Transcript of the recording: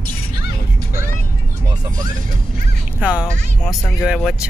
शुक्र है मौसम बदलेगा। हाँ, मौसम जो है वो अच्छा।